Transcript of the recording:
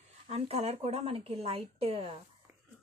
And colour కూడా మనకి light.